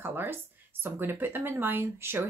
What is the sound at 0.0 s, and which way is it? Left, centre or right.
Speech, right.